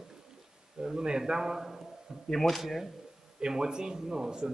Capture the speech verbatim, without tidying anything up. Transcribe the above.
Nu ne e teamă. Emoție? Emoții? Nu, sunt.